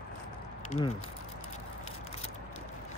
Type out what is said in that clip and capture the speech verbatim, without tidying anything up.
Mm.